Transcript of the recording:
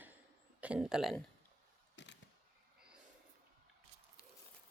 Kindling.